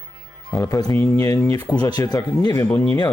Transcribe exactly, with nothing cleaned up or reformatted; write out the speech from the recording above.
Ale powiedz mi, nie, nie wkurza cię tak, nie wiem, bo nie miałem.